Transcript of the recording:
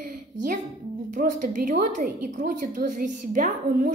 Просто берет и крутит возле себя, он может.